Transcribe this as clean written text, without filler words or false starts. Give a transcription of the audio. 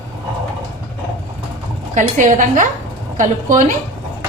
కలిసే విధంగా కలుపుకొని.